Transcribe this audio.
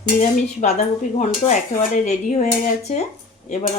নিরামিষ বাঁধাকপি ঘন্ট একেবারে রেডি হয়ে গেছে। এবার।